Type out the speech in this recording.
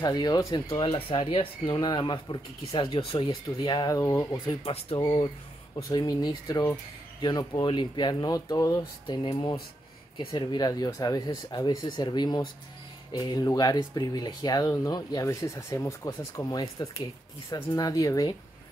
A Dios en todas las áreas, no nada más porque quizás yo soy estudiado o soy pastor o soy ministro, yo no puedo limpiar. No, todos tenemos que servir a Dios. A veces servimos en lugares privilegiados, ¿no? Y a veces hacemos cosas como estas que quizás nadie ve.